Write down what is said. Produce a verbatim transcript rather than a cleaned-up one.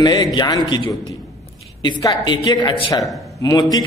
नए ज्ञान की ज्योति। इसका एक एक अक्षर मोती।